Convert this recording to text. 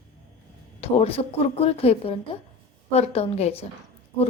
थोडंसं कुरकुरीत होईपर्यंत परतवून घ्यायचं.